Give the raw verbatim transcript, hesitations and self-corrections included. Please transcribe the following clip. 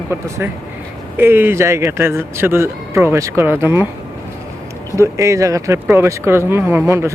করতেছে এই জায়গাটা শুধু প্রবেশ করার জন্য, শুধু এই জায়গাটায় প্রবেশ করার জন্য আমার মনটা।